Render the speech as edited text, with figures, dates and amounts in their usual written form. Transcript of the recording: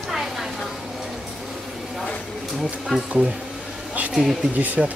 Вот куклы. 4,50.